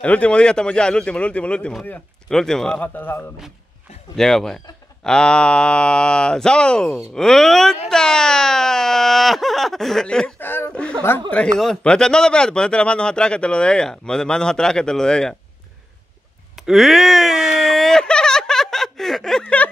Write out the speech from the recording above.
El último día estamos ya, el último, el último, el último. El último. Llega pues. ¡Ah! ¡Sábado! ¡Uta! Va, 3 y 2. Ponete, no, espérate, ponete las manos atrás que te lo de ella. Manos atrás que te lo de ella. ¡Uy!